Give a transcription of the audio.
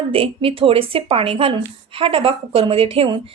मी थोडेसे पाणी घालून हा डबा कुकरमध्ये ठेवून.